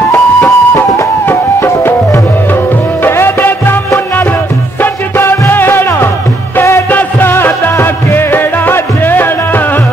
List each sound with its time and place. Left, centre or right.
0.1 s music: left
1.2 s music: left
3.0 s music: left
6.9 s music: left